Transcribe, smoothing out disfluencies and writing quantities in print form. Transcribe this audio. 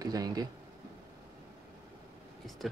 जाएंगे इस तरह।